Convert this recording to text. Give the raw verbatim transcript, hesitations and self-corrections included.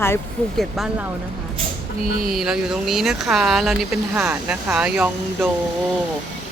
ายๆภูเก็ตบ้านเรานะคะ นี่เราอยู่ตรงนี้นะคะแล้วนี่เป็นหาดนะคะ ยองโด